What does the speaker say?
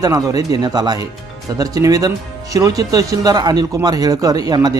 निवेदनाद्वारे देण्यात आलं आहे. सदरचे निवेदन शिरोळचे तहसीलदार अनिल कुमार हेळकर यांना.